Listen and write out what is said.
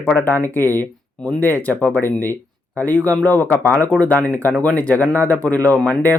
ఏర్పడటానికి ముందే చెప్పబడింది. కలియుగంలో ఒక పాలకుడు దానిని కనుగొని జగన్నాథపురిలో మండే